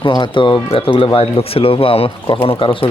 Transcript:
হয়তো এতগুলো বাইরের লোক ছিল বা কখনো কারো।